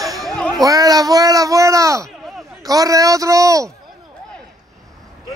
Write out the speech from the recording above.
¡Fuera, fuera, fuera! ¡Corre otro!